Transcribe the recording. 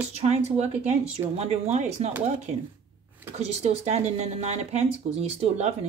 It's trying to work against you and wondering why it's not working. Because you're still standing in the Nine of Pentacles and you're still loving.